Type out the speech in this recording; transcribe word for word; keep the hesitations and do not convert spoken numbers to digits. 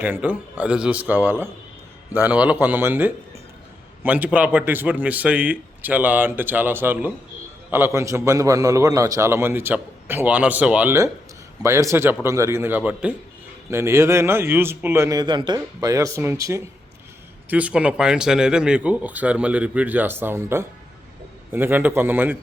అదే చూసుకోవాలా. దానివల్ల కొంతమంది మంచి ప్రాపర్టీస్ కూడా మిస్ అయ్యి చాలా అంటే చాలాసార్లు అలా కొంచెం ఇబ్బంది పడిన వాళ్ళు కూడా నాకు చాలామంది చెప్ప ఓనర్సే వాళ్ళే బయర్సే చెప్పడం జరిగింది. కాబట్టి నేను ఏదైనా యూజ్ఫుల్ అనేది అంటే బయర్స్ నుంచి తీసుకున్న పాయింట్స్ అనేది మీకు ఒకసారి మళ్ళీ రిపీట్ చేస్తూ ఉంటా. ఎందుకంటే కొంతమంది.